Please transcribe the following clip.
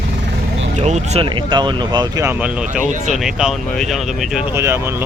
1451નો ભાવ થયો આ માલનો. 1451માં વેચાણો. તમે જોઈ શકો છો આ માલનો.